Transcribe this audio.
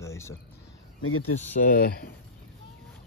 Day. So let me get this.